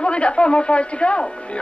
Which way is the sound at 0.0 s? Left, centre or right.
Left.